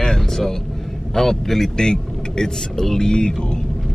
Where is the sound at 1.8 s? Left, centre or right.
Left.